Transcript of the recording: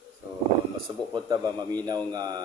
So masubo po ta ba maminaw nga.